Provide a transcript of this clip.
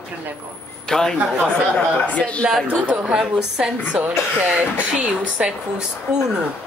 Prelego. Kaj nova prelego. Jes, sed la tuto havus sencon, ke ĉiu sekvus unu.